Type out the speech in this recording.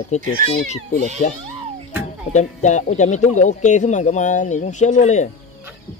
Thế chị cô chỉ bự là thế. Ôi cha mình tung cái ok thế mà cái mà này dùng xe luônเลย.